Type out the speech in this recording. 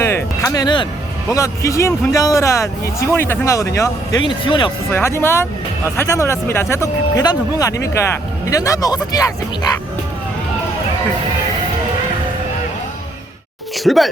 가면은 뭔가 귀신 분장을 한 이 직원이 있다 생각하거든요. 여기는 직원이 없었어요. 하지만 살짝 놀랐습니다. 제가 또 괴담 전문가 아닙니까? 이 정도는 먹어서 않습니다. 출발!